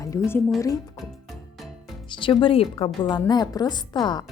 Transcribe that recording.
Малюємо рибку. Щоб рибка була не проста,